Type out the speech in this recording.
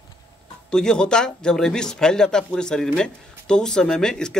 तो ये होता है जब रेबीज फैल जाता है पूरे शरीर में, तो उस समय में इसके।